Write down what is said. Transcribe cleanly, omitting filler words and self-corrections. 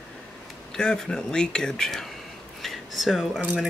Definite leakage. So I'm going to